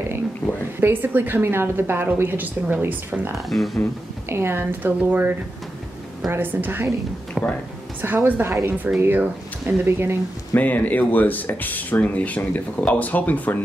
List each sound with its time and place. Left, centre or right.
0.7 s a woman's voice: right
3.4 s speech: centre
4.3 s a woman's voice: right
6.3 s a woman's voice: right
7.4 s a sound: centre
8.0 s a woman's voice: right
8.9 s speech: right
9.7 s a woman's voice: right
10.5 s speech: left